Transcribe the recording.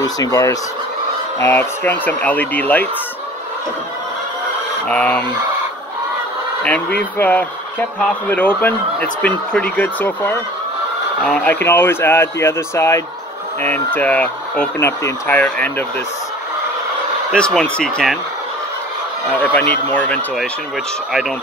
Boosting bars. I've strung some LED lights. And we've kept half of it open. It's been pretty good so far. I can always add the other side and open up the entire end of this one sea can if I need more ventilation, which I don't.